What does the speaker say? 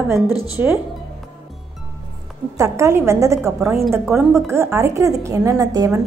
வெந்துருச்சு. தக்காளி வெந்ததுக்கப்புறம் இந்த குழம்புக்கு அரைக்கிறதுக்கு என்னென்ன தேவைன்னு